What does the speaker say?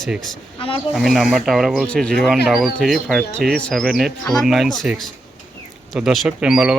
6। আমি নাম্বারটা আবার বলছি, 01335378496। তো দর্শক, প্রেম ভালোবাসা।